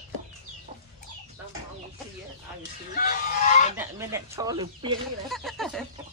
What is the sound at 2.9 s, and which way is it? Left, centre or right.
Fowl, left.